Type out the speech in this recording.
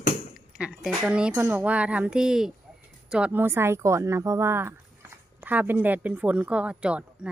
แต่ตอนนี้เพิ่นบอกว่าทำที่ จอดมอไซค์ก่อนนะเพราะว่า ถ้าเป็นแดดเป็นฝนก็จอดนะ